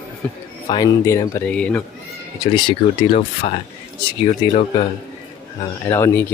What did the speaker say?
Fine देना पड़ेगा ना। एक्चुअली सिक्योरिटी लोग अलाउ नहीं किया।